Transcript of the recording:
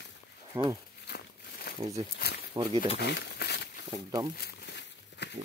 হ্যাঁ, এই যে মুরগি দেখেন একদম।